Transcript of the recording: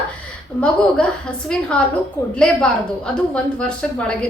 ಮಗುಗ ಹಸುವಿನ ಹಾಲು ಕೊಡಲೇಬಾರ್ದು, ಅದು 1 ವರ್ಷದ ಒಳಗೆ.